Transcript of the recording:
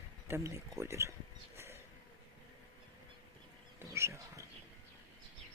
Темний колір. Дуже гарно.